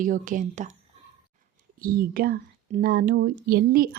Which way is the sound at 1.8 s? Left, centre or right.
Right.